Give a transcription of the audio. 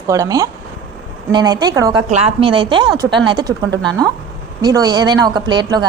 చేసుకోవడమే. నేనైతే ఇక్కడ ఒక క్లాత్ మీద అయితే చుట్టలను అయితే చుట్టుకుంటున్నాను. మీరు ఏదైనా ఒక ప్లేట్లో.